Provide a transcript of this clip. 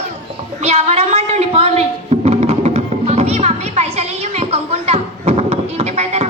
మీ అవ్వరమ్మంటుండి పోర్రి. Mummy mummy, పైసలు ఇయ్యు, మేము కొనుక్కుంటాం. ఇంటి పెద్ద.